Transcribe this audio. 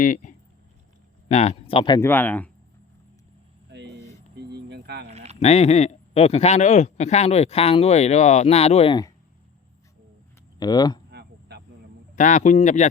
นะสองแผ่นที่ว่านะ ไอ้ที่ยิงข้างๆอะนะ ไหนนี่เออข้างๆด้วยเออข้างๆด้วยข้างด้วยแล้วก็หน้าด้วย โอ้ เออ ห้าหกตับนู่นละมั้ง ถ้าคุณอยากประหยัด